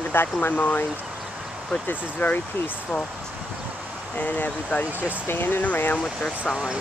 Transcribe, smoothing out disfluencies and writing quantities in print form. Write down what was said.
The back of my mind, but this is very peaceful, and everybody's just standing around with their signs.